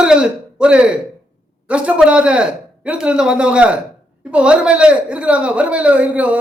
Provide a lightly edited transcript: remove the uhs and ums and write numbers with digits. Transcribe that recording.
இவர்கள் ஒரு கஷ்டப்படாத இடத்துல இருந்து வந்தவங்க. இப்போ வறுமையில இருக்கிறாங்க. வறுமையில இருக்கிற.